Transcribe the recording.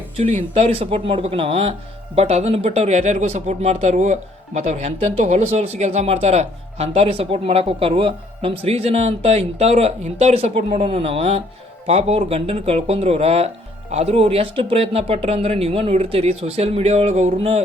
Actually ಇಂಥವ್ರಿಗೆ support ಮಾಡ್ಬೇಕು ನಾವು. ಬಟ್ ಅದನ್ನು ಬಿಟ್ಟು ಅವ್ರು ಯಾರ್ಯಾರಿಗೂ ಸಪೋರ್ಟ್ ಮಾಡ್ತಾರೋ ಮತ್ತು ಅವ್ರು ಎಂತೆಂಥ ಹೊಲಸು ಹೊಲಸು ಕೆಲಸ ಮಾಡ್ತಾರೆ, ಅಂಥವ್ರಿಗೆ ಸಪೋರ್ಟ್ ಮಾಡಕ್ಕೆ ಹೋಕಾರು. ನಮ್ಮ ಶ್ರೀಜನ ಅಂತ ಇಂಥವ್ರಿಗೆ ಸಪೋರ್ಟ್ ಮಾಡೋಣ ನಾವು. ಪಾಪ ಅವ್ರು ಗಂಡನ ಕಳ್ಕೊಂಡ್ರವ್ರ, ಆದರೂ ಅವ್ರು ಎಷ್ಟು ಪ್ರಯತ್ನ ಪಟ್ರಂದ್ರೆ ನೀವೇ ನೋಡಿರ್ತೀರಿ ಸೋಷಿಯಲ್ ಮೀಡಿಯಾ ಒಳಗೆ ಅವ್ರನ್ನ.